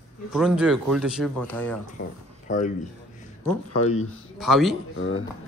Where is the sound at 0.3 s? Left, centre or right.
Centre.